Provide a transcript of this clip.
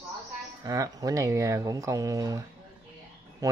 Đó, mũi này cũng còn.